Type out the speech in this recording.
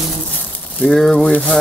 Here we have.